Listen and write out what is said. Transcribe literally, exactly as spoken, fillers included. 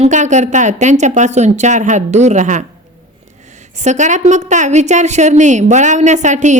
शंका करतात त्यांच्यापासून चार हात दूर राहा. सकारात्मकता विचारसरणी बळावण्यासाठी.